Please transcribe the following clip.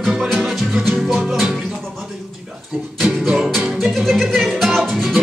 Порядочек вода. И на подарил девятку. Тики-дау, тики-тики-тики-дау.